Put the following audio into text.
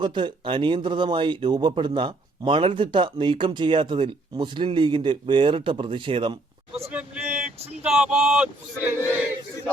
അനിയന്ത്രിതമായി രൂപപ്പെടുന്ന മണൽത്തിട്ട നീക്കം ചെയ്യാത്തതിൽ മുസ്ലിം ലീഗിന്റെ വേറിട്ട പ്രതിഷേധം. മുസ്ലിം ലീഗ് സിന്ദാബാദ്.